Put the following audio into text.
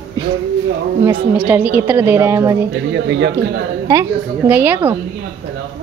Mister जी इत्र दे रहे हैं मुझे। हैं गैया को।